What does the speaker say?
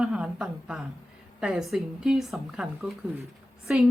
หารต่างๆ แต่สิ่งที่สำคัญก็คือ สิ่ง